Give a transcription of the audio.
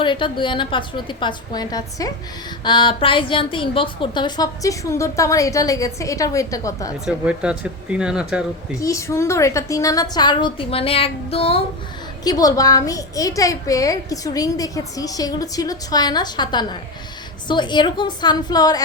এটা 2 আনা 5 রতি 5 পয়েন্ট আছে। প্রাইস জানতে ইনবক্স করতে হবে। সবচেয়ে সুন্দর তো আমার এটা লেগেছে। এটার ওয়েটটা কত আছে? এটা ওয়েটটা আছে 3 আনা 4 রত্তি। কি সুন্দর এটা, 3 আনা 4 রতি, মানে একদম কি বলবো, আমি এই টাইপের কিছু রিং দেখেছি, সেগুলো ছিল 6 আনা 7 আনার। সো এরকম সানফ্লাওয়ার।